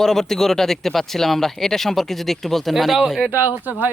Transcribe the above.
পরবর্তী গরুটা দেখতে পাচ্ছিলাম আমরা, এটা সম্পর্কে যদি একটু বলতেন মানিক ভাই। এটা হচ্ছে ভাই।